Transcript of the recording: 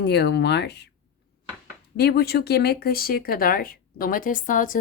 Yağım var. 1,5 yemek kaşığı kadar domates salçası.